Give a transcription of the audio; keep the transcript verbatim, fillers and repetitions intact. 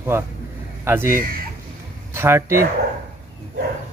হোৱা আজি থাৰ্টি।